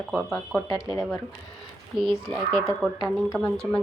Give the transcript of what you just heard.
కొట్టట్లేదు ఎవరు. Please like అయితే కొట్టండి. ఇంకా మంచి మంచి.